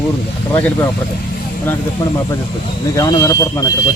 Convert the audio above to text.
ఊరుంది, అక్కడ దాకా వెళ్ళిపోయాం అప్పటికే. నాకు చెప్పండి, మా అబ్బాయి తీసుకొచ్చాను. మీకు ఏమైనా వినపడుతున్నాను ఇక్కడికి.